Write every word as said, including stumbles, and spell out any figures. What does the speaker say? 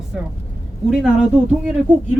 없어요. 우리나라도 통일을 꼭 이룰.